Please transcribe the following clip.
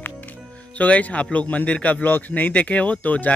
So guys, आप लोग मंदिर का ब्लॉग नहीं देखे हो तो जा।